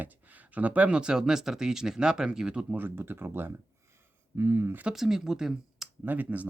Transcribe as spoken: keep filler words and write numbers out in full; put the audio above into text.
Що, напевно, це одне з стратегічних напрямків, і тут можуть бути проблеми. М, Хто б це міг бути, навіть не знаю.